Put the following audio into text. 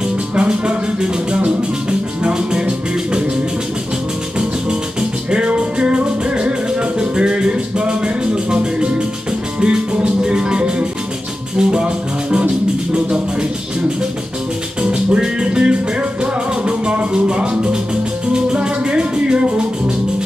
Tanta desilusão não é viver. Eu quero apenas ser feliz, pelo menos uma vez, e conseguir o acalanto da paixão. Fui desprezado, magoado por alguém que eu.